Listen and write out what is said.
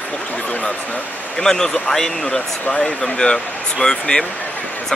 Fruchtige Donuts, ne? Immer nur so ein oder zwei, wenn wir 12 nehmen. Jetzt haben